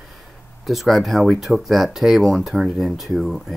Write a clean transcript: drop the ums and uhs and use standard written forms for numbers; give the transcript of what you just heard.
Described how we took that table and turned it into